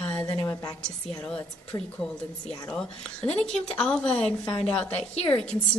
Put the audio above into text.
Then I went back to Seattle. It's pretty cold in Seattle. And then I came to Alva and found out that here it can snow.